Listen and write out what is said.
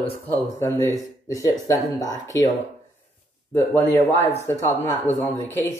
Was closed, and the ship sent him back here. But when he arrived, Sir Topham Hatt was on vacation.